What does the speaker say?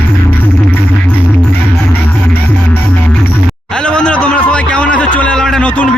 Hello বন্ধুরা, তোমরা সবাই কেমন আছো? চলে এলাম একটা নতুন।